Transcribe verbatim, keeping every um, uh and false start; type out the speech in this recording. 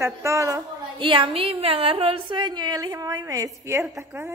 Todo. Y a mí me agarró el sueño. Y yo le dije, mamá, y me despierta.